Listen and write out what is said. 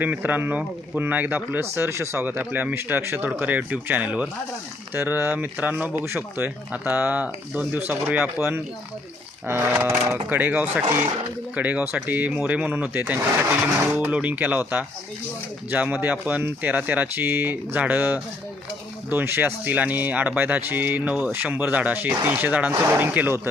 मित्रांनो, पुन्हा एकदा आपलं सहर्ष स्वागत आहे आपल्या मिस्टर अक्षय तोडकर यूट्यूब चॅनेलवर. तर मित्रांनो, बघू शकतोय, आता 2 दिवसापूर्वी आपण कडेगावसाठी मोरे म्हणून होते, त्यांच्यासाठी लिंबू लोडिंग केला होता, ज्यामध्ये आपण 13-13ची झाडं 200 असतील आणि 8 बाय 10ची 100 झाडं, अशी 300 झाडांचं लोडिंग केलं होतं.